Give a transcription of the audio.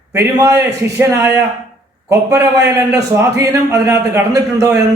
പെരുമായ ശിഷ്യനായ കൊപ്പരവയലന്റെ സ്വാധീനം അതിനകത്ത് കടന്നിട്ടുണ്ടോ എന്ന്.